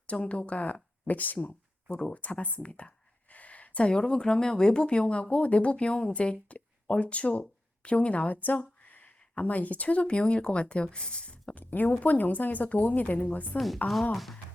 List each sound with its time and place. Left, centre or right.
0.1 s speech: left
2.0 s speech: left
11.5 s speech: left
14.1 s speech: centre